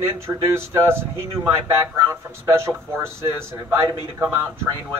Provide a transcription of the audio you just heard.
Introduced us, and he knew my background from Special Forces and invited me to come out and train with